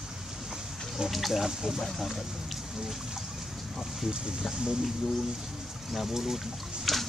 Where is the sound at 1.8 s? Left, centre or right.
Centre.